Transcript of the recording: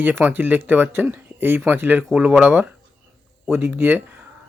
এই যে পাঁচিল দেখতে পাচ্ছেন, এই পাঁচিলের কোল বরাবর ওদিক দিয়ে।